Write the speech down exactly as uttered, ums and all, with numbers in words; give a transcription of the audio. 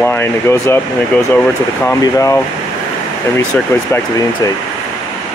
Line, it goes up and it goes over to the combi valve and recirculates back to the intake.